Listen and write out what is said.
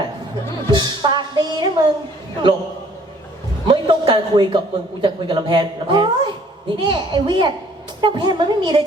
ปากดีนะมึง หลบ ไม่ต้องการคุยกับมึงกูจะคุยกับลำแพนลำแพน โอ๊ยนี่ไอ้เวียดลำแพนมันไม่มีอะไร